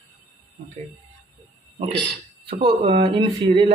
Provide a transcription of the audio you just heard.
Okay. Okay. Yes. Suppose in serial.